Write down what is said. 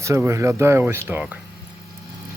Це виглядає ось так.